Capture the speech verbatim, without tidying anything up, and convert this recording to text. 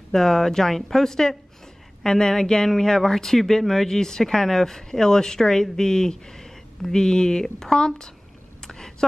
The giant post-it. And then again, we have our two Bitmojis to kind of illustrate the, the prompt. So